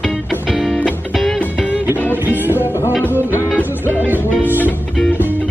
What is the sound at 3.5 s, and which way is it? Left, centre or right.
Music, left.